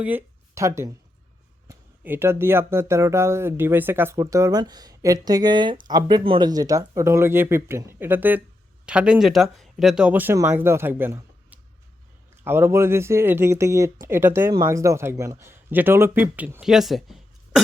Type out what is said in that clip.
গিয়ে 13। এটা দিয়ে আপনার 13টা ডিভাইসে কাজ করতে পারবেন। এর থেকে আপডেট মডেল যেটা, ওটা হলো গিয়ে 15। এটাতে 13 যেটা, এটাতে অবশ্যই মাস্ক দেওয়া থাকবে না। আবারও বলে দিচ্ছি, এদিকে থেকে এটাতে মাস্ক দেওয়া থাকবে না, যেটা হলো 15, ঠিক আছে।